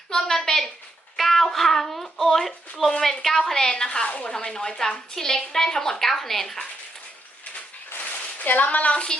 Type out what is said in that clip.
รวมกันเป็น 9 ครั้ง โอ้ยลงเป็น 9 คะแนนนะคะ โอ้โหทำไมน้อยจัง ชิ้นเล็กได้ทั้งหมด 9 คะแนนค่ะ เดี๋ยวเรามาลองชิ้น